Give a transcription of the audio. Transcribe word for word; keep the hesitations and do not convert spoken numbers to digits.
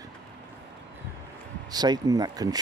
Satan that